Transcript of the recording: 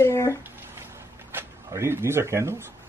There. These are candles?